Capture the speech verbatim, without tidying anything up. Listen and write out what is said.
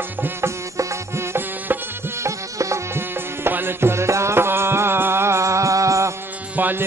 बन छोड़ रामा बन।